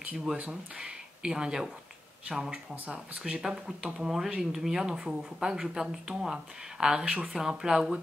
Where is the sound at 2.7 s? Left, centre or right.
Right.